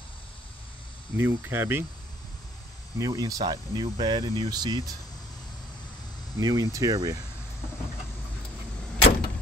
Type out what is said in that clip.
New cabin, new inside, new bed, new seat, new interior.